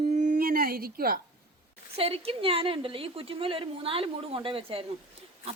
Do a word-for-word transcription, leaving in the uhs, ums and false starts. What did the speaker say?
ഇങ്ങനെ ഇരിക്കുക. ശരിക്കും ഞാനുണ്ടല്ലോ ഈ കുറ്റിമൂല ഒരു മൂന്നാല് മൂട് കൊണ്ടുപോയി വെച്ചായിരുന്നു.